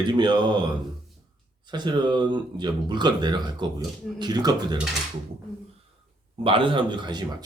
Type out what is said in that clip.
내리면 사실은 이제 뭐 물가도 내려갈 거고요. 기름값도 내려갈 거고 많은 사람들이 관심이 많죠.